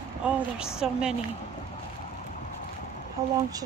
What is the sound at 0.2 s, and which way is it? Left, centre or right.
Speech, centre.